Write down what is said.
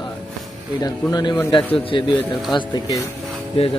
এটার পুনর্নির্মাণ কাজ চলছে 2005 থেকে।